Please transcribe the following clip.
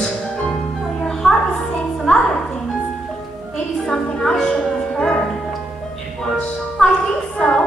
Well, your heart was saying some other things. Maybe something I shouldn't have heard. It was. I think so.